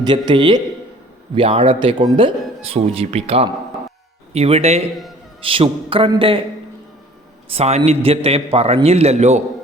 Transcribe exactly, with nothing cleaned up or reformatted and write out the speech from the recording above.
വ്യാഴത്തെ കൊണ്ട് സൂചിപ്പിക്കാം. ഇവിടെ ശുക്രന്റെ സാന്നിധ്യത്തെ പറഞ്ഞില്ലല്ലോ.